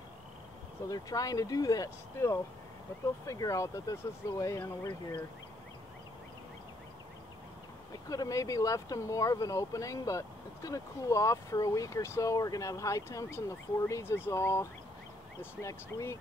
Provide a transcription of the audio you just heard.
So they're trying to do that still, but they'll figure out that this is the way in over here. I could have maybe left them more of an opening, but it's going to cool off for a week or so. We're going to have high temps in the 40s is all this next week.